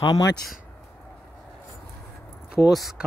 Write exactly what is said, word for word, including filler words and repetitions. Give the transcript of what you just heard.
How much force?